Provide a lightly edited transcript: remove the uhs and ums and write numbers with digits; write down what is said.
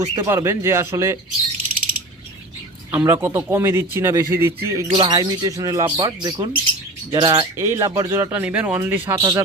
বুঝতে পারবেন যে আসলে আমরা কত কমে দিচ্ছি না বেশি দিচ্ছি। এগুলো হাই মিউটেশনের লাভবার্ড। দেখুন, যারা এই লাভবার্ড জোড়াটা নেবেন অনলি 7,000।